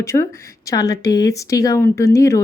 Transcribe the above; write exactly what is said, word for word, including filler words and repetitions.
చాలా టేస్టీగా ఉంటుంది.